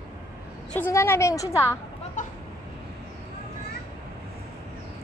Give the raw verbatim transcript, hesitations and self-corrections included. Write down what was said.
树枝在那边，你去找。